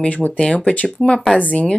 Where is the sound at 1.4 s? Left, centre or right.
Left.